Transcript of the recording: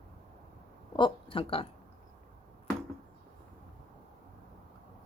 잠깐.